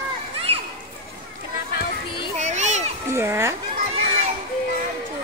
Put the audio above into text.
Kenapa Obi? Iya.